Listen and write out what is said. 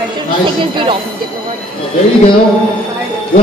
Take his boot off and get the right. There you go.